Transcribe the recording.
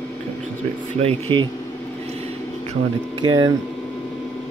Connection's a bit flaky. Let's try it again.